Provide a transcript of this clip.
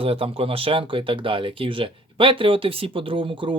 там Коношенко і так далі, які вже Петріоти всі по другому кругу.